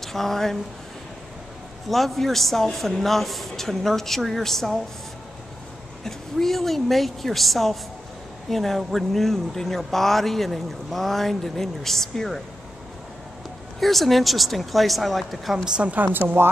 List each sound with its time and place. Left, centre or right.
0.0 s speech: centre
1.9 s speech: centre
6.0 s speech: centre
13.7 s speech: centre
15.5 s a woman's voice: centre
15.9 s a woman's voice: right